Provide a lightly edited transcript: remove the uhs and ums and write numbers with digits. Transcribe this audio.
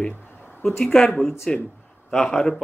পুথিকার বলছেন, তাহার।